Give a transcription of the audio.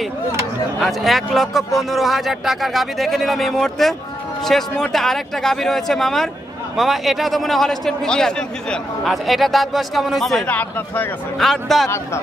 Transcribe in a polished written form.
আচ্ছা, 1,15,000 টাকার গাভী দেখে নিলাম এই মুহূর্তে। শেষ মুহূর্তে আরেকটা গাভী রয়েছে মামার। মামা, এটা তো মনে হয় হলস্টেইন ফ্রিজিয়ান। আচ্ছা, এটা দাঁত বয়স কেমন হয়েছে? 8 দাঁত হয়ে গেছে। 8 দাঁত।